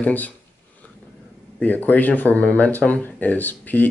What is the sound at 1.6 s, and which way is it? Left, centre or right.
Speech, left.